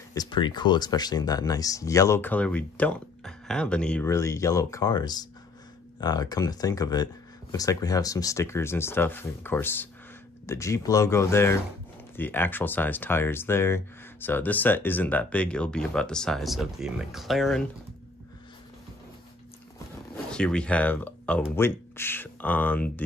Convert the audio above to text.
is pretty cool, especially in that nice yellow color. We don't have any really yellow cars, come to think of it. Looks like we have some stickers and stuff. And of course, the Jeep logo there, the actual size tires there. So this set isn't that big. It'll be about the size of the McLaren. Here we have a winch on